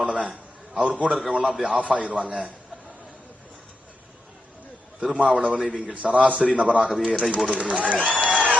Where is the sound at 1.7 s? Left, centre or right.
Right.